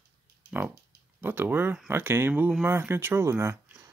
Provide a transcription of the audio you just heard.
Oh, what the world? I can't even move my controller now.